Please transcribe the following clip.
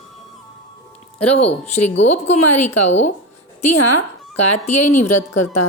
રહો. શ્રી ગોપકુમારિકાઓ તિહાં કાત્યાયની વ્રત કરતા.